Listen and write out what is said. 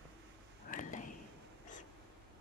Release.